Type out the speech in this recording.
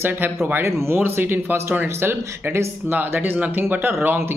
Have provided more seat in first round itself. That is nothing but a wrong thing.